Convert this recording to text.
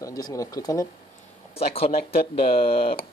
So I'm just going to click on it. So I connected the